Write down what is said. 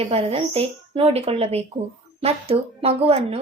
ಬರದಂತೆ ನೋಡಿಕೊಳ್ಳಬೇಕು ಮತ್ತು ಮಗುವನ್ನು.